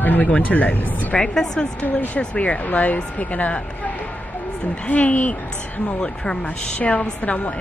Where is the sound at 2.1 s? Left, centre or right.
Left.